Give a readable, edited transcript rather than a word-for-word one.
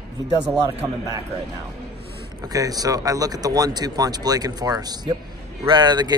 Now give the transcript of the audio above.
He does a lot of coming back right now. Okay, so I look at the 1-2 punch, Blake and Forrest. Yep. Right out of the gate.